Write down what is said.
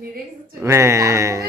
হ্যাঁ।